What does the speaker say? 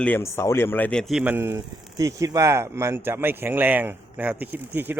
เหลี่ยมเสาเหลี่ยมอะไรเนี่ยที่คิดว่ามันจะไม่แข็งแรงนะครับที่คิด